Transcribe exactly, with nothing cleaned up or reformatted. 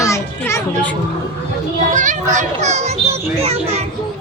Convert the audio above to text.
মূর্তি খুবই সুন্দর।